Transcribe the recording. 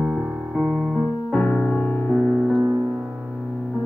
(no speech)